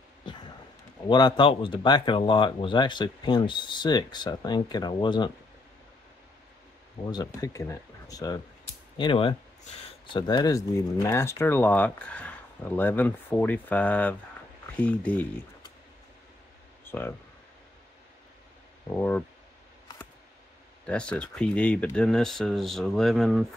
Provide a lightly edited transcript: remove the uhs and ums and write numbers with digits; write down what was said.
What I thought was the back of the lock was actually pin 6, I think, and I wasn't picking it. So anyway, so that is the Masterlock 1145 PD. So, or that says PD, but then this is 11.